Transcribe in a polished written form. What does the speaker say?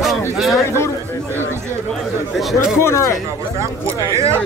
Where the corner at?